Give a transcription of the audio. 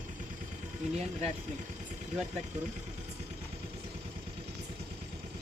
Indian rat snake. घेऊयात pack करून.